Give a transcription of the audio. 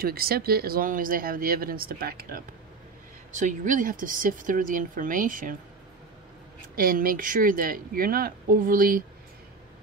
To accept it as long as they have the evidence to back it up. So you really have to sift through the information and make sure that you're not overly